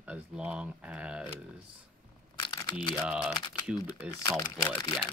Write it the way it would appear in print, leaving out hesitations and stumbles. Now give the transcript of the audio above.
As long as the cube is solvable at the end.